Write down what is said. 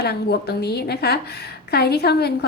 ลังบวกตรงนี้นะคะ ใครที่เข้ามาเป็น